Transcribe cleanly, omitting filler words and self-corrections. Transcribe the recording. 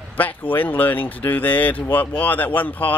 Back or end learning to do there to wire that one part.